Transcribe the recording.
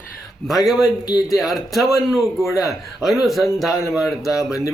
ಭಗವದ್ಗೀತೆ ಅರ್ಥವನ್ನು ಕೂಡ ಅನುಸಂಧಾನ ಮಾಡ್ತಾ ಬಂದು.